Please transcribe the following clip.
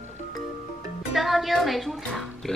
蛋糕今天没出场。